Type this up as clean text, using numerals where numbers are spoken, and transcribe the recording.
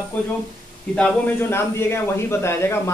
आपको जो किताबों में जो नाम दिए गए हैं वही बताया जाएगा।